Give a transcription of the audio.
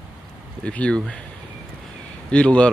If you eat a lot